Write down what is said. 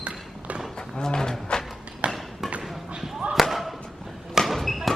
아.